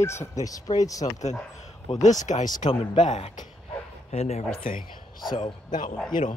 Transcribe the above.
They sprayed something. Well, this guy's coming back and everything. So that one, you know,